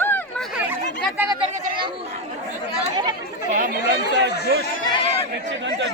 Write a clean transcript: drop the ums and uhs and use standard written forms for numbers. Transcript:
पहा मुलांचा जोश, प्रेक्षकांचा.